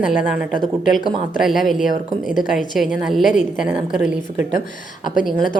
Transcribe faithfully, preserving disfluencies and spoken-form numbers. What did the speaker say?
നല്ലതാണ് കേട്ടോ. അത് കുട്ടികൾക്ക് മാത്രമല്ല, വലിയവർക്കും ഇത് കഴിച്ചു കഴിഞ്ഞാൽ നല്ല രീതിയിൽ തന്നെ നമുക്ക് റിലീഫ് കിട്ടും. അപ്പോൾ നിങ്ങൾ.